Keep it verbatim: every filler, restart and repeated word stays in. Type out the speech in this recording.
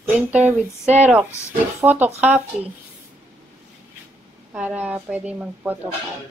Printer with Xerox, with photocopy. Para pwede mag-photocopy.